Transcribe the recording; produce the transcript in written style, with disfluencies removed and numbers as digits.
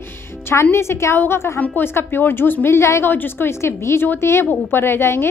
छानने से क्या होगा कि हमको इसका प्योर जूस मिल जाएगा और जिसको इसके बीज होते हैं वो ऊपर रह जाएंगे।